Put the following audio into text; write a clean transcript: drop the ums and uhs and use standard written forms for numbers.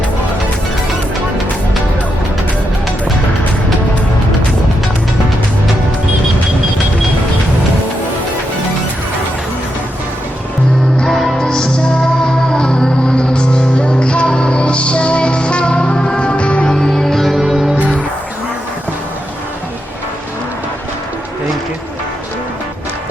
Thank you.